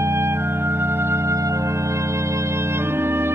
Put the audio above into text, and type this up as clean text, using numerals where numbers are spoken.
(no speech)